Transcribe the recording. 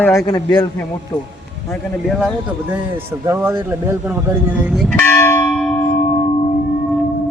આ કને બેલ છે મોટો, આ કને બેલ આવે તો બધા શ્રદ્ધાળુ આવે એટલે બેલ પણ વગાડીને લઈને.